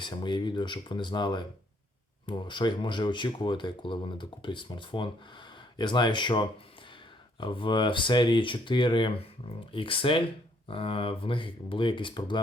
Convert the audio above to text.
Моє відео, щоб вони знали, ну, що їх може очікувати, коли вони докуплять смартфон. Я знаю, що в серії 4 XL в них були якісь проблеми.